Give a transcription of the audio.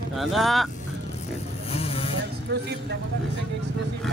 Kana. Exclusive, dapat sa exclusive.